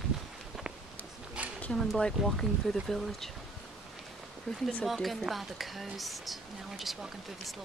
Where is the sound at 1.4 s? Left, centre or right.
Right.